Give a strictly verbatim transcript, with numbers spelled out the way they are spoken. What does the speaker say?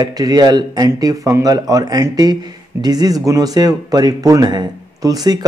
Bacterial, anti fungal और anti disease गुणों से परिपूर्ण है। तुलसी का।